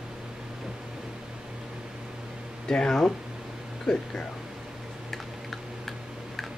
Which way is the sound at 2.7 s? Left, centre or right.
Centre.